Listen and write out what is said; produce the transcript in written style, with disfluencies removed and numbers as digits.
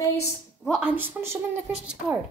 Well, I just want to show them the Christmas card.